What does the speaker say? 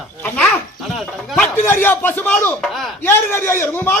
அண்ணா, ஆனால் தங்கா, பட்டு நிறைய பசுமாடு, ஏறு நிறைய எருமை மாடு.